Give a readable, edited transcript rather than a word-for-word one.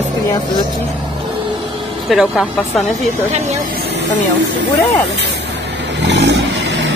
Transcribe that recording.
As crianças aqui. Esperar o carro passar, né, Vitor? Caminhão. Caminhão. Segura ela.